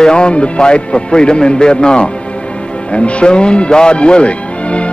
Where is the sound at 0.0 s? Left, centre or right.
Left.